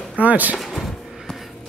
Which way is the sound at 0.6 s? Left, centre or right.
Centre.